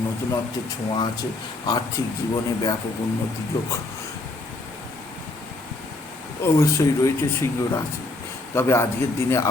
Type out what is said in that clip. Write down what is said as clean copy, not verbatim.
নতুনত্বের ছোঁয়া আছে। আর্থিক জীবনে ব্যাপক উন্নতি যোগ অবশ্যই রয়েছে সিংহ রাশি। তবে আজকের দিনে।